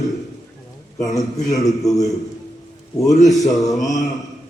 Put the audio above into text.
കണക്കിലെടുക്കുകയും 1%